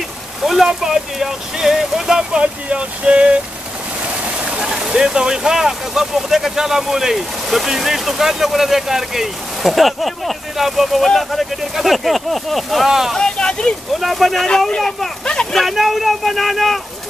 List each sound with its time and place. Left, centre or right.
0.4 s speech: centre
2.4 s a sound: right
4.2 s speech: centre
13.1 s speech: centre
13.9 s speech: centre
15.6 s speech: centre